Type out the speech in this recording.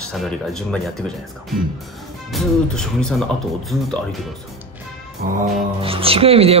下塗りが順番にやっていくじゃないですか。ずーっと職人さんの後をずーっと歩いていくんですよ。違う意味で。